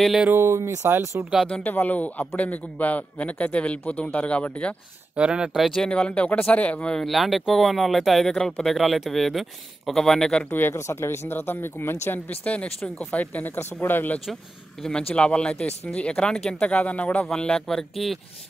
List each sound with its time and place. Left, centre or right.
0.3 s speech: right
1.1 s speech: right
1.5 s a man's voice: left
5.1 s speech: centre
5.5 s speech: centre
5.9 s a man's voice: left
7.1 s speech: centre
10.7 s speech: left
12.4 s a man's voice: left
13.7 s speech: left
14.8 s a man's voice: centre
17.6 s speech: centre